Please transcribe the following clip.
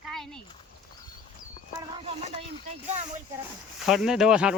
કાંઈ નહીં, પણ વાંધો મંડો એમ કઈ ગામ ઓલ કરે. ખડને દવા છાંટવા.